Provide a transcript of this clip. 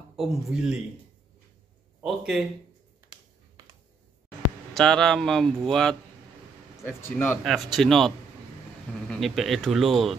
Om Willy. Oke. Cara membuat FG Note. FG Note. Ini PE dulu.